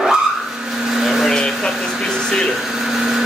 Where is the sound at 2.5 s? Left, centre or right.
Centre.